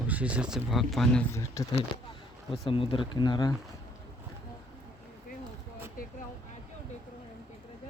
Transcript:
अवशेषाचे भाग पाहण्यास भेटत आहे व समुद्र किनारा.